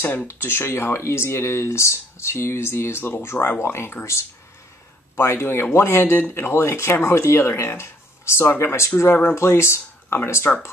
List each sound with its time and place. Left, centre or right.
0.0 s speech: left
0.3 s speech: left
3.1 s speech: left
3.6 s speech: left
5.2 s speech: left
10.1 s speech: left